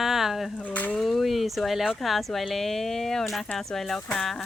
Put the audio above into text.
โอ้ยสวยแล้วค่ะ สวยแล้วนะคะ สวยแล้วค่ะ